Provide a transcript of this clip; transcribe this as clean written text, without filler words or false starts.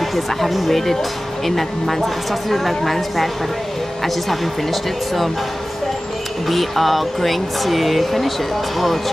Because I haven't read it in like months. I started it like months back, but I just haven't finished it. So we are going to finish it. Well,